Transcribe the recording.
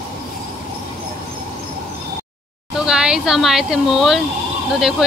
तो गाइस हम आए थे मॉल, तो देखो।